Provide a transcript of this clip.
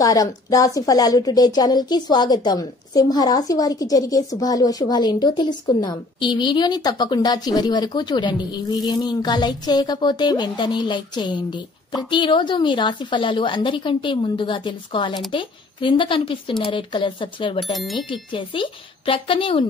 నమస్కారం. రాశి ఫలాలు టుడే ఛానల్ కి స్వాగతం. సింహ రాశి వారికి జరిగే శుభాలు అశుభాలు ఏంటో తెలుసుకుందాం. ఈ వీడియోని తప్పకుండా చివరి వరకు చూడండి. ఈ వీడియోని ఇంకా లైక్ చేయకపోతే వెంటనే లైక్ చేయండి. ప్రతిరోజు మీ రాశి ఫలాలు అందరికంటే ముందుగా తెలుసుకోవాలంటే క్రింద కనిపిస్తున్న red colour subscribe button ని క్లిక్ చేసి ప్రక్కనే ఉన్న